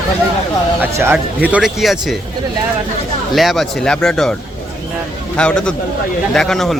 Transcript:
আচ্ছা, আর ভেতরে কি আছে? ল্যাব আছে, ল্যাব্রাডর। হ্যাঁ, ওটা তো দেখানো হলো।